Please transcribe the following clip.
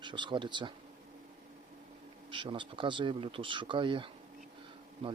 Що сходиться. Що у нас показує? Bluetooth шукає.